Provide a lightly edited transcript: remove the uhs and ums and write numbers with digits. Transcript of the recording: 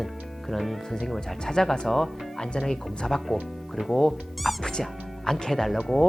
그런 선생님을 잘 찾아가서 안전하게 검사받고 그리고 아프지 않게 해달라고.